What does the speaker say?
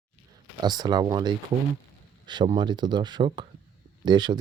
আসসালামু আলাইকুম সম্মানিত দর্শক, দেশ ও।